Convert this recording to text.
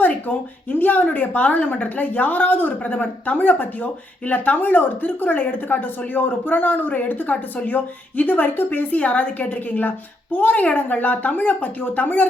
வரைக்கும் இந்தியாவினுடைய பாராளுமன்றத்தில் யாராவது ஒரு பிரதமர் தமிழை பற்றியோ இல்லை தமிழில் ஒரு திருக்குறளை எடுத்துக்காட்டு சொல்லியோ ஒரு புறநானூற்றை எடுத்துக்காட்டு சொல்லியோ இது வரைக்கும் பேசி யாராவது கேட்டிருக்கீங்களா? போகிற இடங்கள்லாம் தமிழை பற்றியோ தமிழர்.